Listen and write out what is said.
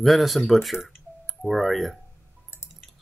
Venison Butcher, where are you?